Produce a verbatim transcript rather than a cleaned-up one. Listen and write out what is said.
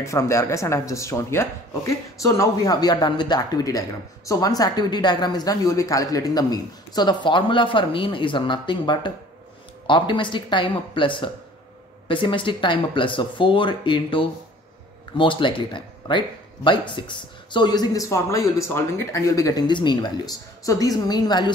From there, guys, and I've just shown here. Okay, so now we have we are done with the activity diagram. So once activity diagram is done, you will be calculating the mean. So the formula for mean is nothing but optimistic time plus pessimistic time plus four into most likely time, right, by six. So using this formula, you will be solving it and you will be getting these mean values. So these mean values